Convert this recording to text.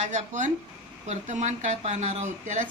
आज आपण वर्तमान काळ पाहणार आहोत. त्यालाच.